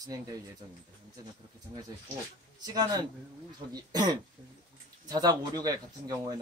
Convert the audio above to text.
진행될 예정입니다. 현재는 그렇게 정해져 있고 시간은 저기 자작 5, 6일 같은 경우에는.